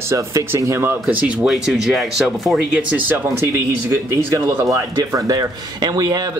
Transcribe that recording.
Of fixing him up because he's way too jacked. So before he gets his stuff on TV, he's going to look a lot different there. And we have